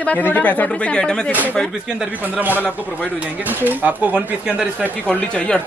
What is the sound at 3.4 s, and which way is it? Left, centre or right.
Speech, right.